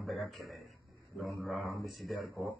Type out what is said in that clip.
Bɛɛ ka kɛlɛ ye. Donc la an bɛ CDR kɔ.